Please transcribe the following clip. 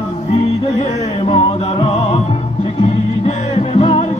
دیده مادران چکیده به مرگ.